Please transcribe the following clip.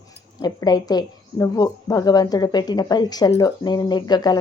ఎప్పుడైతే నువ్వు భగవంతుడు పెట్టిన పరీక్షల్లో నేను నెగ్గగలను.